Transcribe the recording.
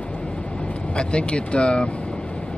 I think it.